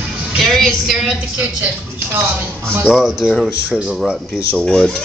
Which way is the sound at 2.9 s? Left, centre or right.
Centre.